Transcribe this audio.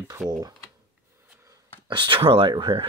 Pull a Starlight Rare.